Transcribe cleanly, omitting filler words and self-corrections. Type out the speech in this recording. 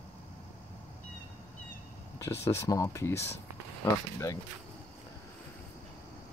Just a small piece, nothing big.